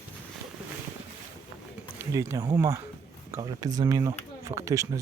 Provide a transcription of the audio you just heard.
Літня гума, яка вже під заміну фактично.